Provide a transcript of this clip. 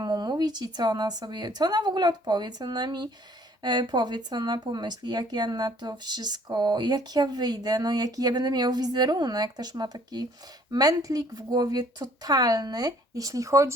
Mówić i co ona sobie, co ona w ogóle odpowie, co ona mi powie, co ona pomyśli, jak ja na to wszystko, jak ja wyjdę, no jaki ja będę miał wizerunek. Też ma taki mętlik w głowie totalny, jeśli chodzi.